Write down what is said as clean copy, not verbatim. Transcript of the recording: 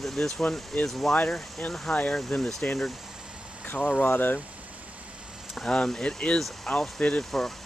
This one is wider and higher than the standard Colorado. It is outfitted for